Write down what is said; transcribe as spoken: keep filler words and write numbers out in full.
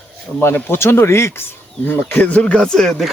মানে প্রচন্ড রিস্ক খেজুর গাছে।